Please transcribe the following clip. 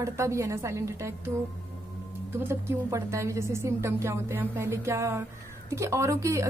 पड़ता भी है ना साइलेंट अटैक, तो मतलब क्यों पड़ता है, जैसे सिम्टम क्या होते हैं, हम पहले क्या, देखिए औरों की।